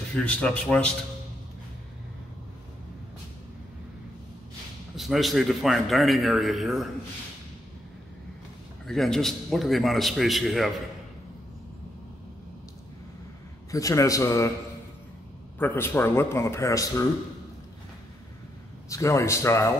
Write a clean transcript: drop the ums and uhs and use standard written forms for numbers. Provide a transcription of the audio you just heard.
A few steps west. It's a nicely defined dining area here. Again, just look at the amount of space you have. Kitchen has a breakfast bar lip on the pass-through. It's galley style.